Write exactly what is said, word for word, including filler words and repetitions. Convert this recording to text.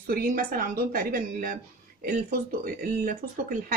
السوريين مثلا عندهم تقريبا الفستق الفستق.